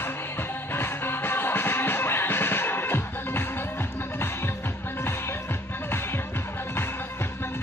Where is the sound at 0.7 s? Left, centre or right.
Left.